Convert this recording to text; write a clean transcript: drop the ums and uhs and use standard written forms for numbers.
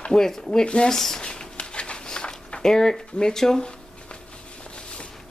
With witness Eric Mitchell.